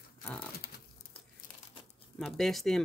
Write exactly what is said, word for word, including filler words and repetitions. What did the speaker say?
Um, my bestie and